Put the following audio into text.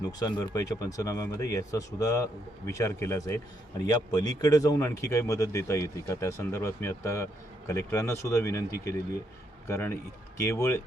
नुकसान भरपाईच्या पंचनाम्यामध्ये याचासुद्धा विचार केला जाईल आणि या पलीकडे जाऊन आणखी काही मदत देता येते का, त्या संदर्भात मी आता कलेक्टरांनासुद्धा विनंती केलेली आहे. कारण केवळ